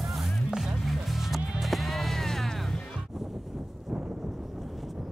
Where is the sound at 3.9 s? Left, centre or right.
Centre.